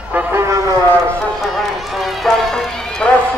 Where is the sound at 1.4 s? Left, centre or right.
Centre.